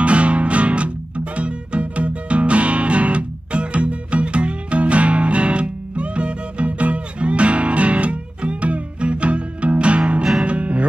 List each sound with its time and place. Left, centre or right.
0.0 s music: right